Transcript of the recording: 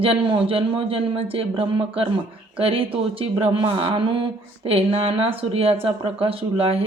जन्मो जन्मोजन्मचे ब्रह्मकर्म करी तोची ब्रह्मा आणू ते नाना सूर्याचा प्रकाशू लाहे.